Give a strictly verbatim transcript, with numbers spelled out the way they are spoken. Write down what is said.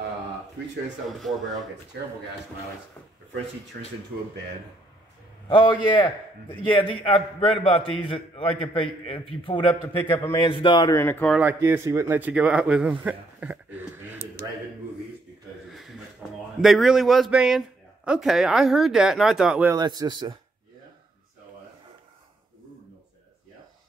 Uh, three twenty-seven four barrel gets terrible gas mileage. The front seat turns into a bed. Oh yeah, yeah. The, I've read about these. Like if they, if you pulled up to pick up a man's daughter in a car like this, he wouldn't let you go out with him. Yeah. They were banned at drive-in movies because there was too much going on. They really was banned? Yeah. Okay, I heard that and I thought, well, that's just a. Yeah. And so uh, the rumor mill says, yeah.